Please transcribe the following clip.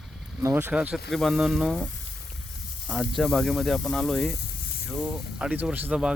नमस्कार शेतकरी बांधवांनो, आजच्या बागेमध्ये आपण आलो आहे. ह्यो 2.5 वर्षाचा बाग.